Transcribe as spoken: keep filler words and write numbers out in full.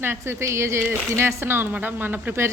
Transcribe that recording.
Snacks అయితే ఇవే తినేస్తున్నాం అనమాట. మన ప్రిపేర్.